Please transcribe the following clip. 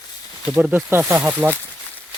जबरदस्त असा हा प्लॉट.